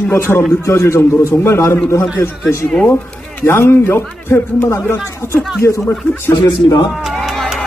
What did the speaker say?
것처럼 느껴질 정도로 정말 많은 분들 함께 계시고 양 옆에뿐만 아니라 저쪽 뒤에 정말 끝이 하시겠습니다.